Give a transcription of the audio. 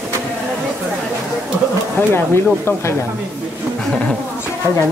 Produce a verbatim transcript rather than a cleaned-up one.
ถ้าอยากมีลูกต้องขยัน ขยัน。